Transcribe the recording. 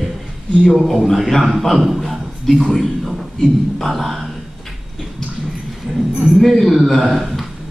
Io ho una gran paura di quello impalare. Nel